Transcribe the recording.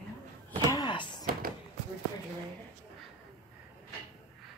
Yes. Refrigerator.